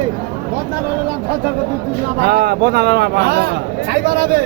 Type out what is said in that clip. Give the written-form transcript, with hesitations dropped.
বদনা লড়লাম, ঝরঝর করে দুধ দুধ না। হ্যাঁ, বদনা। হ্যাঁ, ছাই বাড়াবে।